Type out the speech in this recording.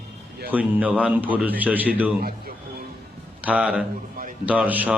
punyoban purusso sidu tar dorson.